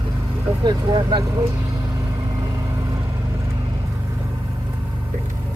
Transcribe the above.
Hopefully it's warm next week.